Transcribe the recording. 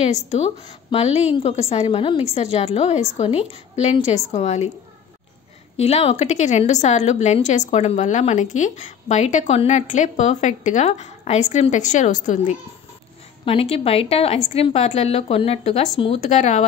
చేస్తూ మళ్ళీ ఇంకొకసారి మనం మిక్సర్ జార్లో వేసుకొని బ్లెండ్ చేసుకోవాలి. ఇలా ఒకటికి రెండు సార్లు బ్లెండ్ చేసుకోవడం వల్ల మనకి బయట కొన్నట్లే పర్ఫెక్ట్గా ice cream texture వస్తుంది. మనకి బయట ఐస్ క్రీమ్ పార్లర్లో కొన్నట్టుగా స్మూత్గా రావాలి.